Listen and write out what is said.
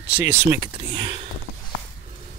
इसमें कितनी है?